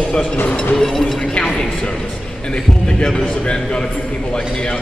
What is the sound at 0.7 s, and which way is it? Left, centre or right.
Speech, centre.